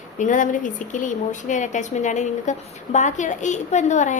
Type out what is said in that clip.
നിങ്ങൾ തമ്മിൽ physically emotionally ഒരു അറ്റാച്ച്മെന്റ് ആണെങ്കിൽ നിങ്ങൾക്ക് ബാക്കിയുള്ള ഈ ഇപ്പോൾ എന്താ പറയുക.